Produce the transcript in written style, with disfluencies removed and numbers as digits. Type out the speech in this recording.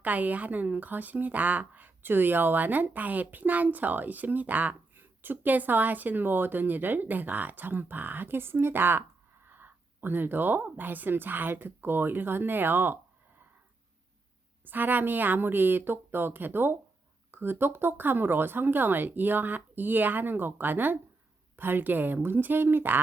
가까이 하는 것입니다. 주 여호와는 나의 피난처이십니다. 주께서 하신 모든 일을 내가 전파하겠습니다. 오늘도 말씀 잘 듣고 읽었네요. 사람이 아무리 똑똑해도 그 똑똑함으로 성경을 이해하는 것과는 별개의 문제입니다.